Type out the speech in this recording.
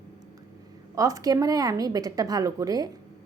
of ক্যামেরায় আমি বেটারটা ভালো করে